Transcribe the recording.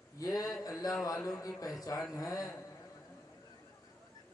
ये अल्लाह वालों की पहचान है।